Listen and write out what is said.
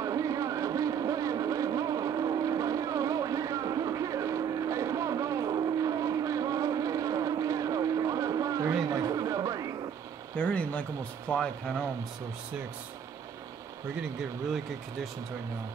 They're hitting like almost 5 pounds or 6. We're getting really good conditions right now.